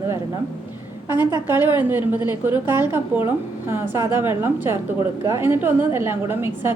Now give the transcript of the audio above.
വരണം. അങ്ങനെ തക്കാളി വഴന്ന് വരുമ്പോഴത്തേക്ക് ഒരു 1/4 കപ്പോളം സാദാ വെള്ളം ചേർത്ത് കൊടുക്കുക. എന്നിട്ടൊന്ന് എല്ലാം കൂടെ മിക്സ്.